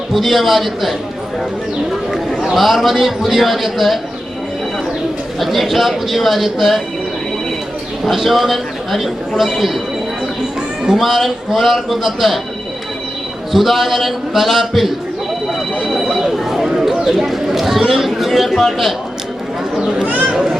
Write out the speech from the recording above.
പുതിയ വാര്യത്ത്, പാർവതി പുതിയ വാര്യത്ത്, അജീഷ പുതിയ വാര്യത്ത്, അശോകൻ ഹരിക്കുളത്തിൽ, കുമാരൻ കോലാർകുന്നത്ത്, സുധാകരൻ തലാപ്പിൽ, സുനിൽ കീഴപ്പാട്ട്.